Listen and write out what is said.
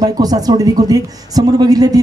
बायको सासरवाडी देखील होती. समोर बघितले.